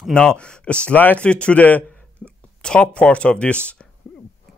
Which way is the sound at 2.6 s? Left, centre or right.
Centre.